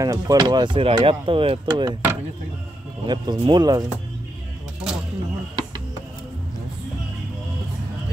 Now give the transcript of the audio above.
En el pueblo va a decir, allá tuve con estos mulas.